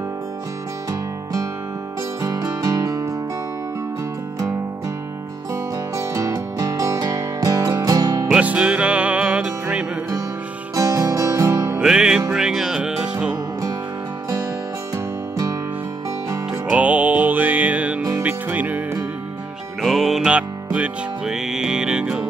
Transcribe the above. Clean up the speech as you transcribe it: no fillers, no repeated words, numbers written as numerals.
Blessed are the dreamers, they bring us hope. To all the in-betweeners who know not which way to go.